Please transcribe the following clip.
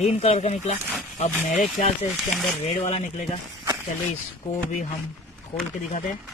Green colour का निकला। अब मेरे ख्याल से इसके अंदर रेड वाला निकलेगा। चलिए इसको भी हम खोल के दिखाते हैं।